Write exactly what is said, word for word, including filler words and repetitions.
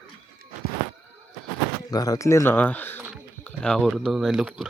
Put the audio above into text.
घरातले ना काय आवरत नाही लवकर.